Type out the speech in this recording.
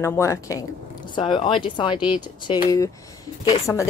I'm working. So I decided to get some of